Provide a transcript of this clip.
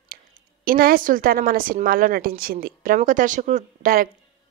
ఇనాయత్ సుల్తానా మన సినిమాల్లో నటించింది. ప్రముఖ దర్శకుడు.